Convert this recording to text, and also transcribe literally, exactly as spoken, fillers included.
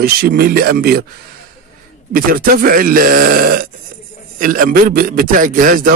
وعشرين ملي امبير. بترتفع الامبير بتاع الجهاز ده.